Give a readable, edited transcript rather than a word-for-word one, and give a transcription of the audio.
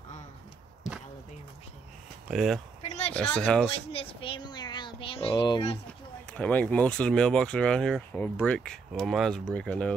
Alabama. Yeah. Pretty much all the boys in this family are Alabama. And the girls are Georgia. I think most of the mailboxes around here are brick. Well, mine's brick, I know.